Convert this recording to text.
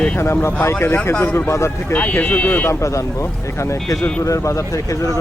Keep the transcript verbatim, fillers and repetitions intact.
এখানে আমরা পাইকারি খেজুর গুড় বাজার থেকে খেজুর গুড়ের দামটা জানবো। এখানে খেজুর গুড়ের বাজার থেকে খেজুর।